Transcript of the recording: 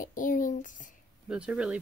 Earrings. Those are really